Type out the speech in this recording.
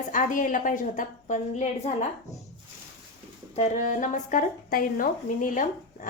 आधी यायला पाहिजे होता पण लेट झाला. तर नमस्कार ताईंनो, मी नीलम.